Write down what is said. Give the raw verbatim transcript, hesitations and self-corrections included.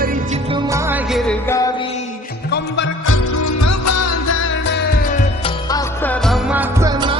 परिचित माहेर गावी, कंबर कसून बांधण असं रमाचं.